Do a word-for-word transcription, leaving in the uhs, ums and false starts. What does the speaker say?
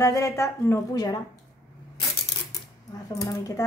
La dreta no pujarà. Ara fem una miqueta.